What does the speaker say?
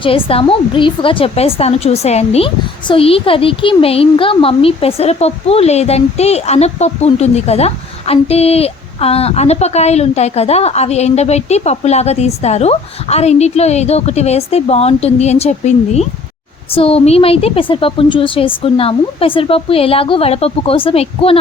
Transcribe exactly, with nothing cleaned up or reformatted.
చేస్తాము బ్రీఫ్గా చెప్పేస్తాను, చూసేయండి. సో ఈ కర్రీకి మెయిన్గా మమ్మీ పెసరపప్పు లేదంటే అనపప్పు ఉంటుంది కదా, అంటే అనపకాయలు ఉంటాయి కదా, అవి ఎండబెట్టి పప్పులాగా తీస్తారు. ఆ రెండిట్లో ఏదో ఒకటి వేస్తే బాగుంటుంది అని చెప్పింది. సో మేమైతే పెసరపప్పును చూస్ చేసుకున్నాము. పెసరపప్పు ఎలాగో వడపప్పు కోసం ఎక్కువ.